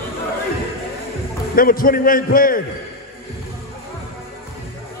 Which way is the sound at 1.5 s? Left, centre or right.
Left.